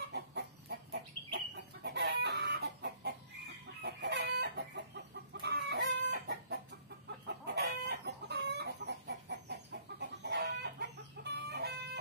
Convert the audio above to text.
(no speech)